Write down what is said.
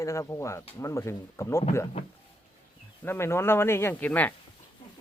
นะครับ เพราะว่ามันมาถึงกำหนดเดือน แล้วแม่นวลแล้ววันนี้ยังกินแม่